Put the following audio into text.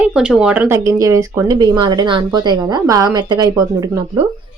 కొంచెం వాటర్ తగ్గించి వేసుకోండి. బియ్యం ఆల్రెడీ నానిపోతాయి కదా, బాగా మెత్తగా అయిపోతుంది ఉడికినప్పుడు.